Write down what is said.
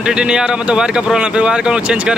Quantity नहीं आ रहा, मतलब वायर का प्रॉब्लम, फिर वायर का हम लोग चेंज कर।